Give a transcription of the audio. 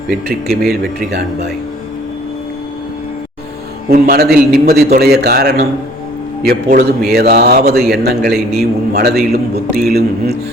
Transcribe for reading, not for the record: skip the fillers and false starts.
வெற்றிக்கு மேல் வெற்றி காண்பாய். உன் மனதில் நிம்மதி தொலைய காரணம் எப்பொழுதும் ஏதாவது எண்ணங்களை நீ உன் மனதிலும் புத்தியிலும்.